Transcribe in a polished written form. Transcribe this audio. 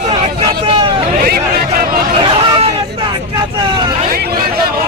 हक्काचा. रस्ता हक्काचा.